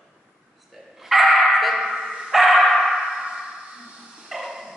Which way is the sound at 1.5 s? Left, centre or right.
Centre.